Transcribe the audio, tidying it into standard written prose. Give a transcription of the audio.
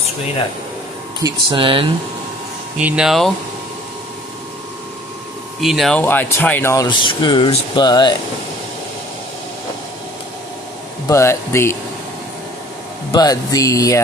Screen that keeps it in. You know, I tighten all the screws, but the